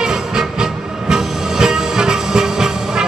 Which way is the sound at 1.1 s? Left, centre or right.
Centre.